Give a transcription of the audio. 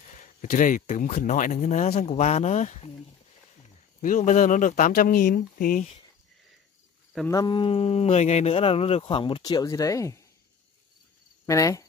ꞌCọ ꞌchí đảy tứm khửn ꞌnọi ꞌnưng ꞌnớ, săng ꞌcọ ꞌva ꞌnớ. Ví dụ bây giờ nó được 800.000 thì tầm 5-10 ngày nữa là nó được khoảng 1 triệu gì đấy. Mẹ này.